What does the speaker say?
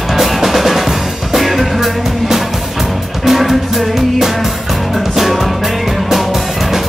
In the grave, every day until I make it home.